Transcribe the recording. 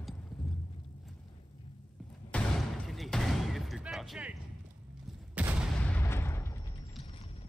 Can they hear you if you're crouching?